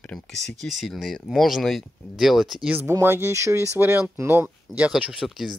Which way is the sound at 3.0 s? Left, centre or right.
Right.